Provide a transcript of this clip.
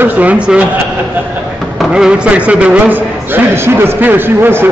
First one, so. No, it looks like I said there was. She disappeared. She was.